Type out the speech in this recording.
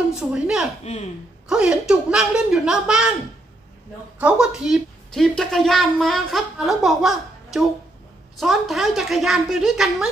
คนสวยเนี่ย เขาเห็นจุกนั่งเล่นอยู่หน้าบ้าน เขาก็ถีบจักรยานมาครับ แล้วบอกว่าจุก ซ้อนท้ายจักรยานไปด้วยกันไหม